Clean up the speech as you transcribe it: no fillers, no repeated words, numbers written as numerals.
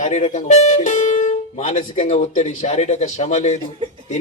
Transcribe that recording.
శారీరకంగా ఒత్తిడి, మానసికంగా ఒత్తిడి, శారీరక శ్రమ లేదు.